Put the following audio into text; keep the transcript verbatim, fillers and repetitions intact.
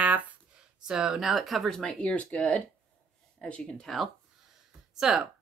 Half. So now it covers my ears good, as you can tell. So